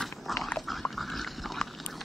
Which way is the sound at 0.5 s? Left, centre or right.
Centre.